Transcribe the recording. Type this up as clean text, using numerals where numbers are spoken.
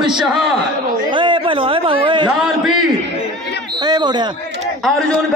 Shah. Lal Peeth Arjun.